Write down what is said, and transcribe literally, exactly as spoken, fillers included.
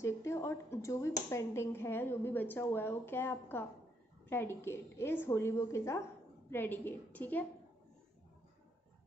और जो भी पेंटिंग है, जो भी बचा हुआ है, वो क्या है आपका? Predicate. Is holy book is a predicate, ठीक है।